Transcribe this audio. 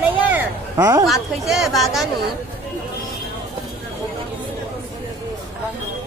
Ha? Wathoi se bagani.